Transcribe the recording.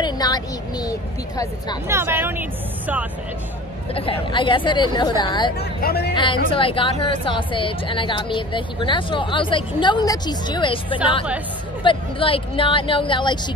Not eat meat because it's not kosher. No, but I don't eat sausage. Okay, I guess I didn't know that. And so I got her a sausage and I got me the Hebrew National. I was like, knowing that she's Jewish, but not, but like not knowing that like she